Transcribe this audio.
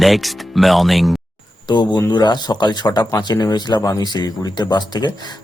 Next morning. তো বন্ধুরা, সকাল 6টা 5-এ নেমেছিলাম আমি শিলিগুড়িতে বাস থেকে।